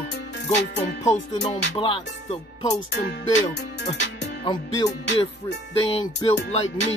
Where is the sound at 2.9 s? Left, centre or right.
Left.